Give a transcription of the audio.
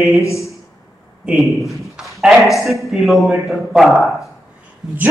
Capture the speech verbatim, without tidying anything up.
Race in x kilometre per hour.